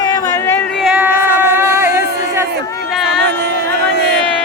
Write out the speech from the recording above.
할렐루야. 애쓰셨습니다. 사모님.